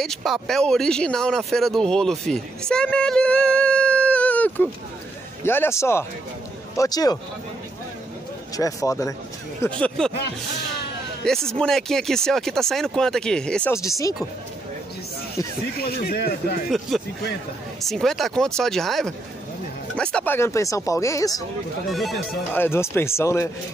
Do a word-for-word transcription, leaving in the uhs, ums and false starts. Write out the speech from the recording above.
De papel original na Feira do Rolo, fi. Cê é maluco! E olha só. Ô, tio. Tio é foda, né? Esses bonequinhos aqui seu aqui tá saindo quanto aqui? Esse é os de cinco? cinco mais um zero atrás. cinquenta. cinquenta conto só de raiva? Mas você tá pagando pensão pra alguém, é isso? Tô pagando duas pensão. Ah, é duas pensão, né?